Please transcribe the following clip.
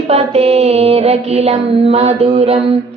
పతేరఖిలం మధురం.